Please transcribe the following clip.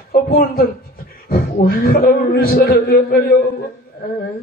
Hapunten. Abdi sadayana ya Allah.